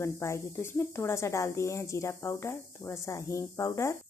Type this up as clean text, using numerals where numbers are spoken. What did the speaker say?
बन पाएगी। तो इसमें थोड़ा सा डाल दिए हैं जीरा पाउडर, थोड़ा सा हींग पाउडर।